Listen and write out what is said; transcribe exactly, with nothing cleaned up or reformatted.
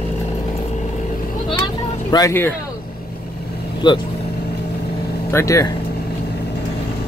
Right here. Look. Right there.